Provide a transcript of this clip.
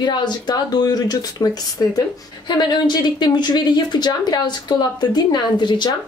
Birazcık daha doyurucu tutmak istedim. Hemen öncelikle mücveri yapacağım. Birazcık dolapta dinlendireceğim.